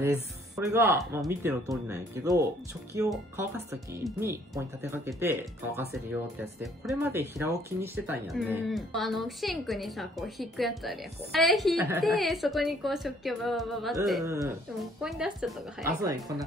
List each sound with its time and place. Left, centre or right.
0.0 s speech: centre
14.2 s speech: centre
15.8 s speech: centre